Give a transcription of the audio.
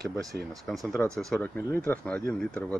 Бассейна с концентрацией 40 мл на 1 литр воды.